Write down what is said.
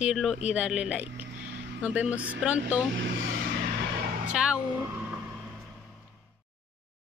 Y darle like. Nos vemos pronto. Chao.